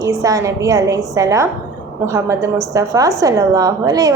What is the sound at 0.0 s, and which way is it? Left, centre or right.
Speech, centre.